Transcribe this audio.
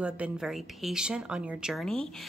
Have been very patient on your journey.